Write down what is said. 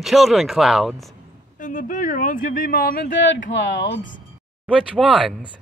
Children clouds. And the bigger ones can be mom and dad clouds. Which ones?